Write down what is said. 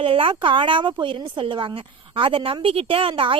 எல்லாம் காணாம போயிருன்னு சொல்லுவாங்க. அதை நம்பிக்கிட்டு அந்த